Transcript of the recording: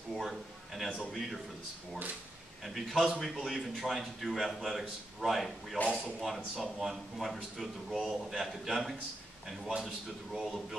Sport and as a leader for the sport. And because we believe in trying to do athletics right, we also wanted someone who understood the role of academics and who understood the role of